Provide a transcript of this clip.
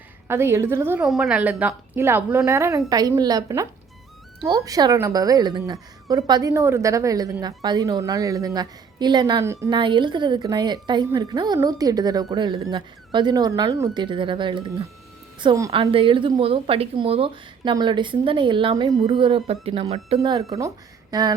அதை எழுதுறதும் ரொம்ப நல்லது தான். இல்லை அவ்வளோ நேரம் எனக்கு டைம் இல்லை அப்படின்னா ஓம் சரவணபவ எழுதுங்க. ஒரு 11 தடவை எழுதுங்க, 11 நாள் எழுதுங்க. இல்லை நான் எழுதுறதுக்கு நான் டைம் இருக்குன்னா ஒரு 108 தடவை கூட எழுதுங்க. 11 நாள் 108 தடவை எழுதுங்க. ஸோ அந்த எழுதும் போதும் படிக்கும் போதும் நம்மளுடைய சிந்தனை எல்லாமே முருகரை பற்றின மட்டும்தான் இருக்கணும்.